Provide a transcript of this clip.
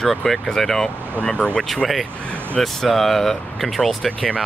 Real quick, because I don't remember which way this control stick came out.